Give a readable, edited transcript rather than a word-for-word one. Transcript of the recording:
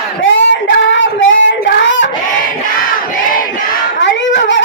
வேண்டாம், வேண்டாம். அழிவு.